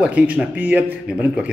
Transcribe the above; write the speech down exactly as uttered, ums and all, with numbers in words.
Quente na pia, lembrando que o